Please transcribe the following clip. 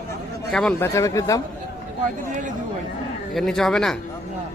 কেমন বেচা বিক্রির দাম? এর নিচে হবে না?